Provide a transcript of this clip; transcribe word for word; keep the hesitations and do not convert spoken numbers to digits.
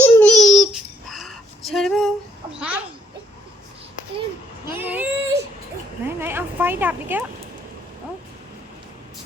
จิ้งหรีด ใช่หรือเปล่า ใช่ ไหนไหนไหนเอาไฟดับอีกแล้ว เอา